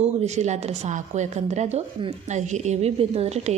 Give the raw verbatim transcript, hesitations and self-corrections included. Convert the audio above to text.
ವಿಸಿಲಾದರೆ ಸಾಕು. ಯಾಕಂದರೆ ಅದು ಹೆವಿ ಬೆಂದೋದ್ರೆ.